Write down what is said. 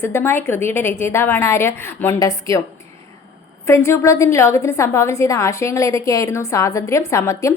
പ്രസിദ്ധമായ കൃതിയുടെ രചയിതാവാണ് ആര്? മൊണ്ടസ്ക്യൂ. ഫ്രഞ്ച് വിപ്ലവത്തിന് ലോകത്തിന് സംഭാവന ചെയ്ത ആശയങ്ങൾ ഏതൊക്കെയായിരുന്നു? സ്വാതന്ത്ര്യം, സമത്വം,